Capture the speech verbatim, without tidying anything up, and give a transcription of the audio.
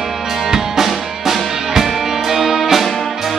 (no speech)